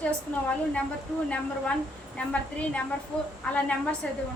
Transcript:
చేసుకున్న వాళ్ళు number 2, number 1, number 3, number 4 అలా నెంబర్స్ అయితే.